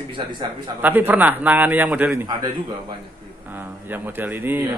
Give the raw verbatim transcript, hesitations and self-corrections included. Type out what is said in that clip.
Bisa diservis atau tidak. Tapi Pernah nangani yang model ini? Ada juga banyak gitu. Nah, yang model ini. Iya.